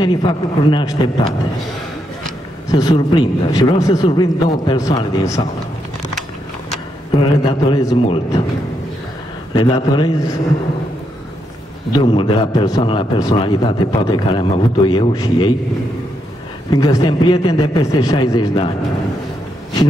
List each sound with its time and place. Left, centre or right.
0.0 s a man's voice: centre
2.7 s a man's voice: centre
7.1 s a man's voice: centre
9.6 s a man's voice: centre
12.0 s a man's voice: centre
16.7 s a man's voice: centre